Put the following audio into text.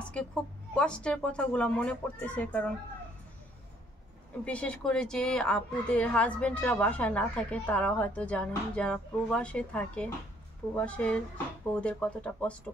আজকে খুব কষ্টের কথাগুলো মনে পড়তেছে, কারণ বিশেষ করে যে আপুদের হাজবেন্ডরা বাসায় না থাকে তারা হয়তো জানেন, যারা প্রবাসে থাকে প্রবাসের বউদের কতটা কষ্ট।